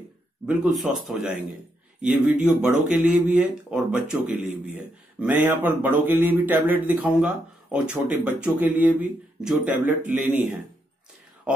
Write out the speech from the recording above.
बिल्कुल स्वस्थ हो जाएंगे। ये वीडियो बड़ों के लिए भी है और बच्चों के लिए भी है। मैं यहाँ पर बड़ों के लिए भी टैबलेट दिखाऊंगा और छोटे बच्चों के लिए भी जो टैबलेट लेनी है।